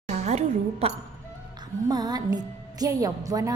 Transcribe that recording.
చారు రూప. అమ్మ నిత్య యవ్వన.